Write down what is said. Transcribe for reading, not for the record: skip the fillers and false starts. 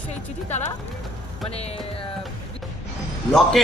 সেই চিঠি তারা মানে। লকেট।